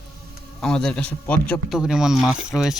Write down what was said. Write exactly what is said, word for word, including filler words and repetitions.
আমাদের কাছে পর্যাপ্ত পরিমাণ মাছ রয়েছে।